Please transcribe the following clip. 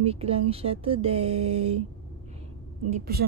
Tahimik lang siya today. Hindi pa siya.